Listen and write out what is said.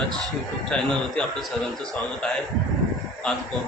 YouTube चॅनलवरती आपलं सर्वांचं स्वागत आहे. आज.